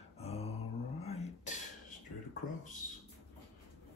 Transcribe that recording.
All right, straight across.